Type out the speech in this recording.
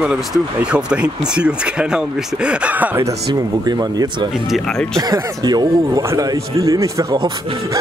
Da bist du. Ich hoffe, da hinten sieht uns keiner und wir Alter Simon, wo gehen wir denn jetzt rein? In die Altstadt. Jo, Alter, ich will eh nicht darauf.